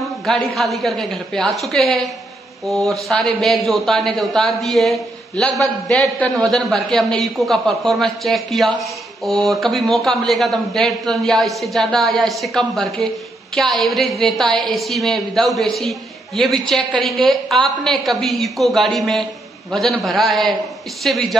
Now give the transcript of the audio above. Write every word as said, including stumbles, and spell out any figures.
गाड़ी खाली करके घर पे आ चुके हैं और सारे बैग जो उतारने थे उतार दिए। लगभग डेढ़ टन वजन भर के हमने इको का परफॉर्मेंस चेक किया और कभी मौका मिलेगा तो हम डेढ़ टन या इससे ज़्यादा या इससे कम भर के क्या एवरेज रहता है एसी में, विदाउट एसी, ये भी चेक करेंगे। आपने कभी इको गाड़ी में वजन भरा है इससे भी?